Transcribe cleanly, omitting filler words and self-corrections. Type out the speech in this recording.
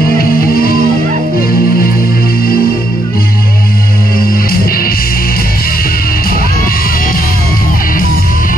(no speech)